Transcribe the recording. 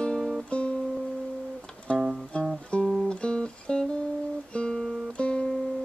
(no speech)